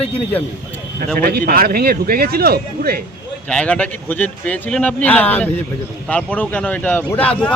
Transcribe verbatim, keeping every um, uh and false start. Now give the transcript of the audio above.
কিনেছি আমি। সেটা কি সেটা বলছি না। পাড় ভেঙে ঢুকে গেছিল পুকুরে? জায়গাটা কি খোঁজে পেয়েছিলেন আপনি নাকি না? হ্যাঁ, ভেজে ভেজে ভেজে। তারপরেও কেন এটা? ওটা দোকান।